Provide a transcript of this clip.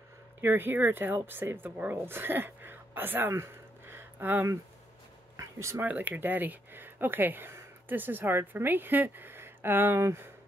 You're here to help save the world. Awesome. You're smart like your daddy. Okay, this is hard for me.